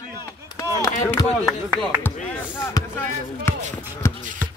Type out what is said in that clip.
Good call. Good call.